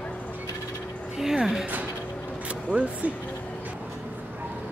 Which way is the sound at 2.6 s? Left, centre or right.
Right.